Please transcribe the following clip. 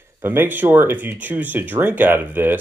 But make sure if you choose to drink out of this,